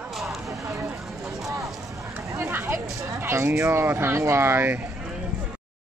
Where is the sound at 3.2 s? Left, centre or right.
Right.